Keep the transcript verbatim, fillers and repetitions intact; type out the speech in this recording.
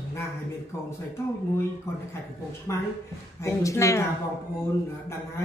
ណាស់ ហើយមានកូនស្រីតូចមួយ គាត់នៅខេត្តកំពង់ឆ្នាំង ហើយខ្ញុំជឿថាបងប្អូនដឹងហើយ។